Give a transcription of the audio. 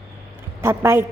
ถัดไป